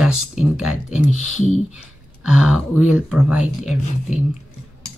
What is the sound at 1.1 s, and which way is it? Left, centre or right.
Speech, left.